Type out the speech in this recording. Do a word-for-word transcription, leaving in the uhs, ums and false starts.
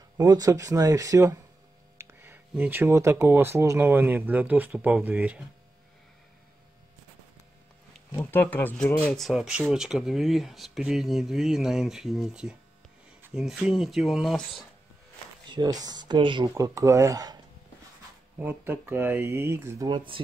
Вот, собственно, и все. Ничего такого сложного нет для доступа в дверь. Вот так разбирается обшивочка двери с передней двери на Infiniti. Infiniti у нас, сейчас скажу какая. Вот такая, E X двадцать.